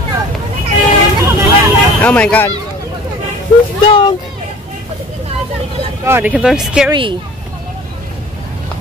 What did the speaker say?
Oh my God. This dog. God, it looks scary.